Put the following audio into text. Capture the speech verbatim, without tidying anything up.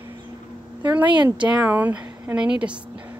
They're laying down, and I need to